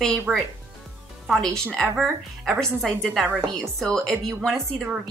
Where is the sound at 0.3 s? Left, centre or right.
Centre.